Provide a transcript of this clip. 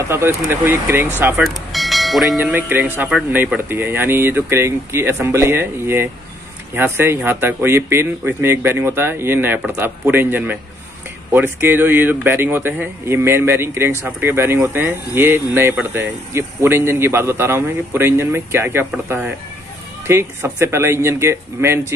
तो इसमें देखो ये क्रैंक शाफ्ट, पूरे इंजन में क्रैंक शाफ्ट नहीं पड़ती है, यानी ये जो क्रैंक की असेंबली है ये यहाँ से यहाँ तक, और ये पिन, इसमें एक बैरिंग होता है, ये नया पड़ता है पूरे इंजन में। और इसके जो ये जो बैरिंग होते हैं, ये main bearing crank shaft के बैरिंग होते हैं, ये नए पड़ते हैं। ये पूरे इंजन की बात बता रहा हूँ मैं कि पूरे इंजन में क्या क्या पड़ता है। ठीक, सबसे पहले इंजन के मेन चीज।